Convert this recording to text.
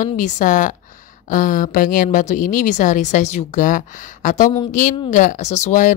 Bisa pengen batu ini bisa resize juga, atau mungkin nggak sesuai.